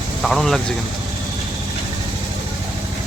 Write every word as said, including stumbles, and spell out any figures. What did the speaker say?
দারুণ লাগছে কিন্তু।